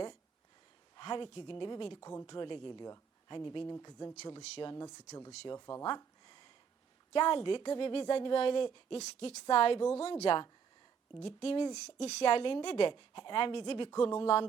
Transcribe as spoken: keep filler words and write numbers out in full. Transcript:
Her iki günde bir beni kontrole geliyor. Hani benim kızım çalışıyor, nasıl çalışıyor falan. Geldi. Tabii biz hani böyle iş güç sahibi olunca gittiğimiz iş yerlerinde de hemen bizi bir konumlandırıyor.